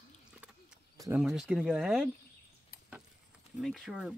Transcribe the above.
So then we're just gonna go ahead, make sure